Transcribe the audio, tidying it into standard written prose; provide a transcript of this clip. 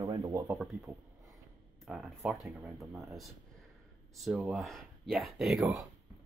Around a lot of other people. And farting around them, that is. So, yeah, there you go.